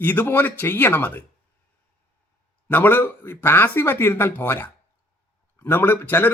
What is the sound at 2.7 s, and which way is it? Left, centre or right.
A man's voice, left.